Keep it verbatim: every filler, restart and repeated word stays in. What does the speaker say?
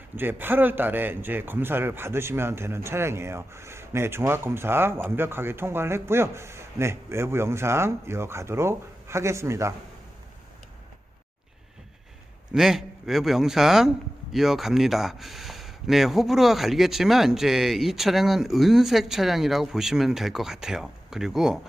이제 팔월 달에 이제 검사를 받으시면 되는 차량이에요. 네, 종합검사 완벽하게 통과를 했고요. 네, 외부 영상 이어가도록 하겠습니다. 네, 외부 영상 이어갑니다. 네, 호불호가 갈리겠지만 이제 이 차량은 은색 차량이라고 보시면 될 것 같아요. 그리고